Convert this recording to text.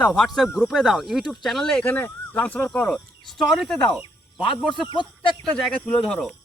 দাও, হোয়াটসঅ্যাপ গ্রুপে দাও, ইউটিউব চ্যানেলে এখানে ট্রান্সফার করো, স্টোরিতে দাও, ভারতবর্ষের প্রত্যেকটা জায়গায় তুলে ধরো।